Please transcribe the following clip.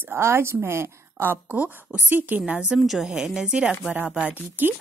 आज मैं आपको उसी के नज़्म जो है नज़ीर अकबराबादी की।